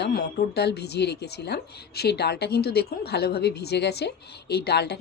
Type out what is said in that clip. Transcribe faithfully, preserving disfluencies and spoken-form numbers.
মটর ডাল ভিজিয়ে রেখেছিলাম, সেই ডালটা কিন্তু দেখুন ভালোভাবে ভিজে গেছে। এই ডালটা।